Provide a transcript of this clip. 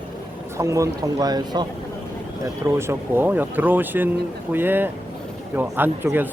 성문 통과해서 들어오셨고, 들어오신 후에 요 안쪽에서.